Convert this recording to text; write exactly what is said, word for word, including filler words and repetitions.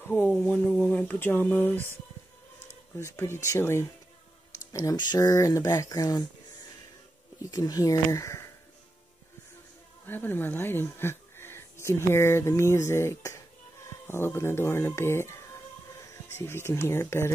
Cool Wonder Woman pajamas. It was pretty chilly. And I'm sure in the background you can hear, what happened to my lighting? You can hear the music. I'll open the door in a bit. See if you can hear it better.